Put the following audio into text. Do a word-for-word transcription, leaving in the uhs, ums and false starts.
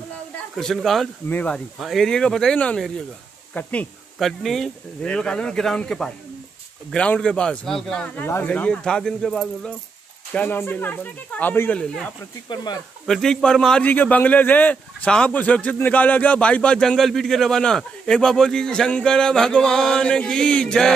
कृष्णकांत मेवारी। हाँ, एरिया का बताइए नाम एरिया का। Katni. Katni railway colony ground के पास। ग्राउंड के पास। लाल ग्राउंड। ये था दिन के बाद मतलब क्या नाम लेना अपन? आप ही का ले लें। प्रतीक परमार। प्रतीक परमार जी के बंगले से सांप को सुरक्षित निकाला गया, बाईपास जंगल बीट के रवाना। एक बार बोल दीजिए शंकर भगवान की जय।